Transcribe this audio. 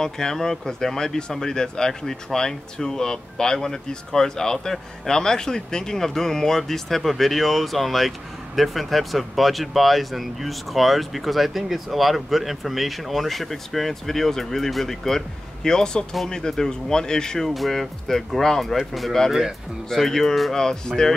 On camera, because there might be somebody that's actually trying to buy one of these cars out there. And I'm actually thinking of doing more of these type of videos on like different types of budget buys and used cars, because I think it's a lot of good information. Ownership experience videos are really, really good. He also told me that there was one issue with the ground, right, from the battery? Yeah, from the battery. So your stereo.